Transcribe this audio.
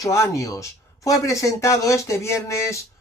Años. Fue presentado este viernes.